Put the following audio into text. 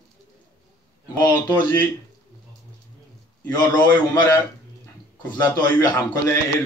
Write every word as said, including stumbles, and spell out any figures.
Va ata jî ya rawê Umer kufleta wî hemkule.